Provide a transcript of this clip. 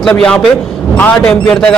मतलब यहाँ पे 8 एम्पियर तक।